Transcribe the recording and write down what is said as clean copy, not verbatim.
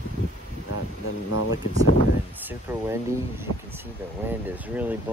Not looking so good. It's super windy. As you can see, the wind is really blowing.